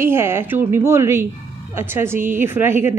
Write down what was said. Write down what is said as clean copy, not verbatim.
है, झूठ नहीं बोल रही। अच्छा जी, फ्राई करने।